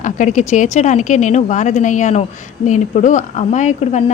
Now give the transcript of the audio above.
అక్కడికి చేర్చడానికే నేను వారధినయ్యాను. నేనిప్పుడు అమాయకుడు.